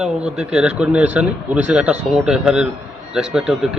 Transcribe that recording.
ওদেরকে অ্যারেস্ট করে নিয়ে এসেছেন। পুলিশের একটা suo motu FIR রেসপেক্টে ওদেরকে।